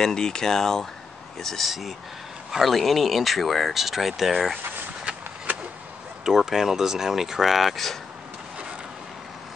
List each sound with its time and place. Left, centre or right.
0.0 s speech: centre
1.7 s speech: centre
5.1 s a sound: right
5.5 s vehicle: right
6.2 s speech: centre